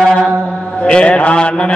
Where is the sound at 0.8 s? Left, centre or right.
Left.